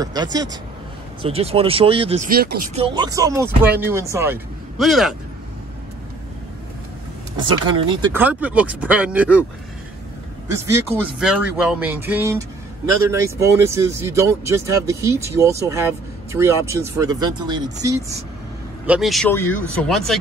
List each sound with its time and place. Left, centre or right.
0.0 s speech: centre; by 2.8 s right
2.8 s speech: centre
7.3 s speech: centre
10.5 s speech: centre
18.9 s speech: centre